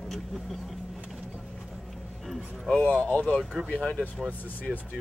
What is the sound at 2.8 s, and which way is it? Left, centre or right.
Speech, left.